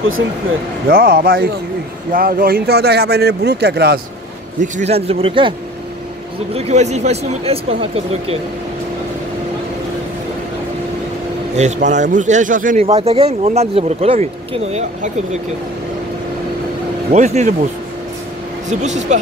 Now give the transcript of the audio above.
Bus hinten. Ja, aber ich ja, so hinter da, ich habe eine Brücke Glas. Nichts wissen diese Brücke? Diese Brücke weiß ich, weiß nur mit S-Bahn Hackerbrücke. S-Bahn, ich muss Endstation nicht weitergehen und dann diese Brücke, oder wie? Genau, ja, Hackerbrücke. Wo ist dieser Bus? Dieser Bus ist bei